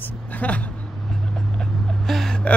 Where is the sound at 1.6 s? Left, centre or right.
Centre.